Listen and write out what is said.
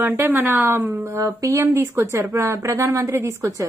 అంటే మన PM తీసుకొచ్చారు, ప్రధానమంత్రి తీసుకొచ్చారు.